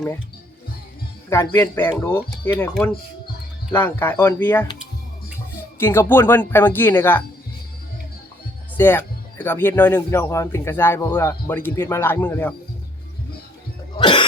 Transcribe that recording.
ไหม การเปลี่ยนแปลงดูเฮ็ดให้คน ร่างกายอ่อนเพลีย กินข้าวปุ้นเพิ่นไปเมื่อกี้นี่ก็ แซ่บแล้วก็เผ็ดหน่อยหนึงพี่น้องเพราะมันเป็นกระชายเพราะว่าบ่ได้กินเผ็ดมาหลายมื้อแล้ว